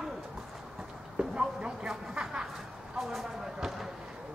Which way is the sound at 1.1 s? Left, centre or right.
Centre.